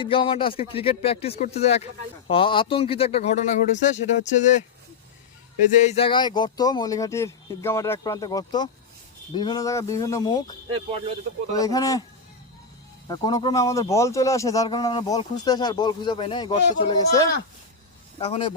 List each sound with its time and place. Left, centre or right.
0.0 s speech: centre
5.7 s speech: centre
11.5 s speech: centre
13.1 s speech: centre